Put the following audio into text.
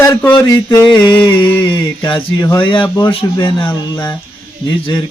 করিতে কাজী হইয়া বসবেন আল্লাহ নিজের।